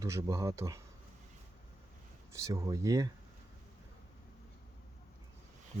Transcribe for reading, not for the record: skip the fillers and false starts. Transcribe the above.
Дуже багато всього є.